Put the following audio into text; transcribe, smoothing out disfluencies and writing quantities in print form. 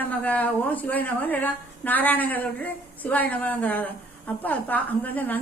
நமக, ஓம் சிவாய நமகன்னு எல்லாம் நாராயணங்கிறத விட்டு சிவாய நமகங்கிறாங்க. அப்போ அங்கேருந்து.